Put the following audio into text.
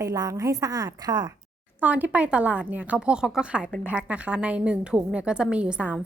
ไปล้างให้สะอาดค่ะ ตอนที่ไปตลาดเนี่ยข้าวโพดเขาก็ขายเป็นแพ็คนะคะ ใน 1 ถุงเนี่ยก็จะมีอยู่ 3